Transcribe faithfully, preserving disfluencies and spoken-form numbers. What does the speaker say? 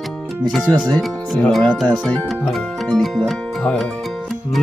মিছেছো আছে, ল'ৰা এটা আছে। হয়। এনেকুৱা। হয় হয়।